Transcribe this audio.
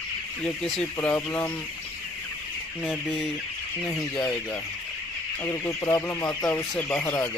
ये किसी प्रॉब्लम में भी नहीं जाएगा। अगर कोई प्रॉब्लम आता है उससे बाहर आ जाएगा।